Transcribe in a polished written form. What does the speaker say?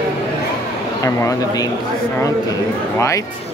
I'm wondering something, right?